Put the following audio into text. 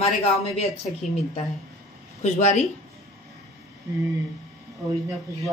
हमारे गांव में भी अच्छा घी मिलता है। खुशबू आ रही? ओरिजिनल खुशबू।